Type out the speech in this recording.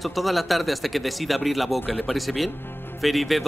Toda la tarde hasta que decida abrir la boca, ¿le parece bien? Feride